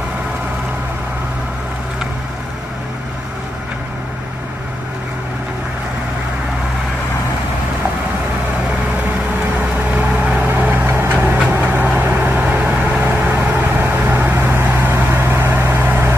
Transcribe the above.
(no speech)